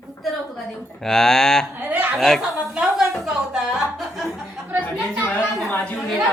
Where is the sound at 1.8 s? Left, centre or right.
Right.